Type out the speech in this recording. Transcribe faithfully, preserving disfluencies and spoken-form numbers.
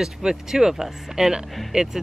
Just with two of us, and it's a